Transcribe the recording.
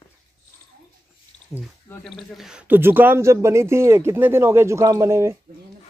तो जुकाम जब बनी थी, कितने दिन हो गए जुकाम बने हुए?